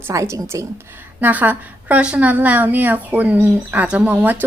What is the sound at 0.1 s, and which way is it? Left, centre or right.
Speech, right.